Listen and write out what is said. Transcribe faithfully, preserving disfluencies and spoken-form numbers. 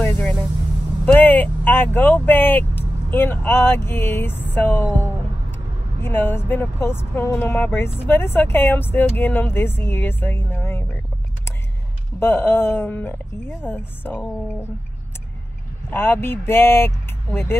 Right now. But I go back in August, so you know, it's been a postpone on my braces, but it's okay. I'm still getting them this year, so you know, I ain't worried about it. But um, yeah, so I'll be back with this.